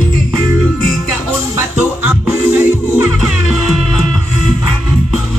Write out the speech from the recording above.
Kay inyong gikaon bato among kay utang.